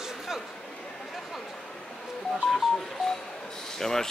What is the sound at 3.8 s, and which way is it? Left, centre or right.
Speech, centre.